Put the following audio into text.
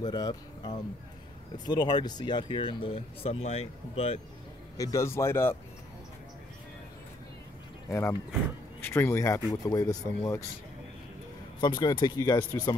Lit up. It's a little hard to see out here in the sunlight, but it does light up. And I'm extremely happy with the way this thing looks. So I'm just going to take you guys through some